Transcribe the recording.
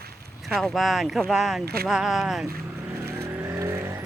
เข้าบ้านเข้าบ้านเข้าบ้าน